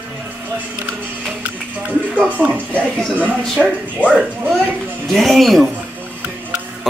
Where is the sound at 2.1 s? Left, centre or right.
Right.